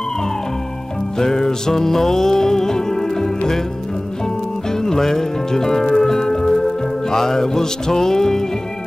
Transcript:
There's an old Indian legend I was told.